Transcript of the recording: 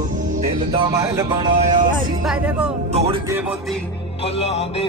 दिल दा महल बनाया सी, भाई देखो। तोड़ के मोती फुल्लां दे।